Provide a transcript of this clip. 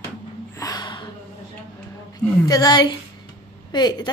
Did I? Wait, did